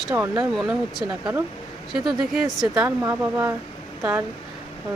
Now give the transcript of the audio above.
অন্যায় মনে হচ্ছে না, কারণ সে তো দেখে এসছে তার মা বাবা তার।